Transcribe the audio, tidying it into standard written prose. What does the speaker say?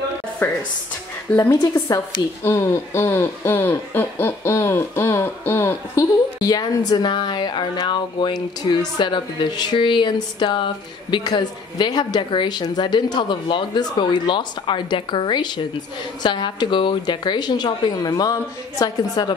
First, let me take a selfie. Jens and I are now going to set up the tree and stuff because they have decorations. I didn't tell the vlog this, but we lost our decorations. So I have to go decoration shopping with my mom so I can set up.